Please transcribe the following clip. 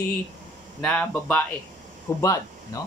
Na babae, hubad, no?